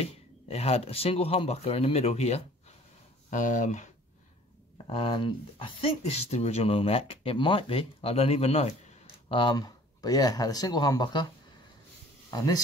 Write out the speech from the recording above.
It had a single humbucker in the middle here. And I think this is the original neck. It might be. I don't even know. But yeah, had a single humbucker. And this